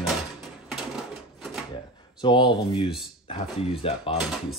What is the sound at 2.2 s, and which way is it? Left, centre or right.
Speech, centre.